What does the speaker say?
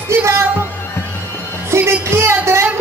Фестивал Симитлия.